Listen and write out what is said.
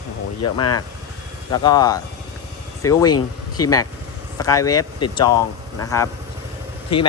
โอ้โห เยอะมาก แล้วก็ Silver Wing T-Max Skywave ติดจองนะครับ T-Max.